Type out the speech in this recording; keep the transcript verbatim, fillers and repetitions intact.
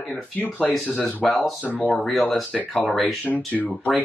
In a few places as well, some more realistic coloration to break